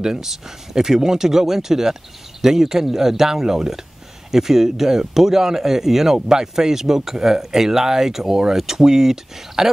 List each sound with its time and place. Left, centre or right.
0.0 s speech: right